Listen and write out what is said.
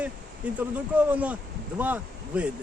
Інтродуковано два види.